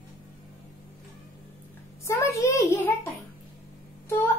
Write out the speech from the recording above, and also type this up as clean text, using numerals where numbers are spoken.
समझिए ये है टाइम। तो।